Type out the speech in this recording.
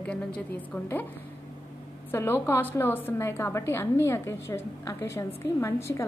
దగ్గర నుంచి తీసుకుంటే. సో లో కాస్ట్లో వస్తున్నాయి కాబట్టి అన్ని అకేషన్స్కి మంచి.